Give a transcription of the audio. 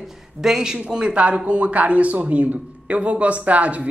Deixe um comentário com uma carinha sorrindo. Eu vou gostar de ver.